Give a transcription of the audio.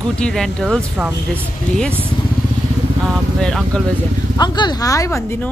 Scooty rentals from this place where uncle was here. Uncle, hi भनिदिनु।